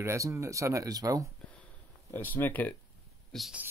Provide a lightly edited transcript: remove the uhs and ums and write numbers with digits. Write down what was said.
Resin that's in it as well. It's to make it as